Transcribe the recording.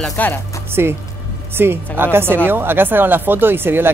La cara. Sí, acá se vio, acá sacaron la foto y se vio la